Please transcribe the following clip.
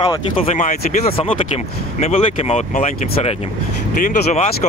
Ті, хто займається бізнесом, ну таким невеликим, а от маленьким, середнім, то їм дуже важко.